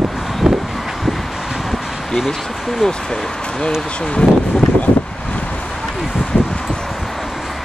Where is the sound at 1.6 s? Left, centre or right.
Centre.